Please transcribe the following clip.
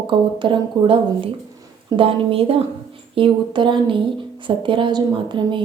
ఒక ఉత్తరం కూడా ఉంది. దాని మీద ఈ ఉత్తరాన్ని సత్యరాజు మాత్రమే.